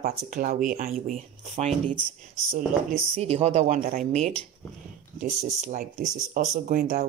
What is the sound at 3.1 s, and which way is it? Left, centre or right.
Speech, right.